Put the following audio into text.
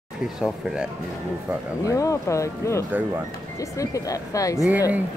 Piss off with that, you little fucker, mate. You are, babe. Look. You can do one. Just look at that face. Really? Look.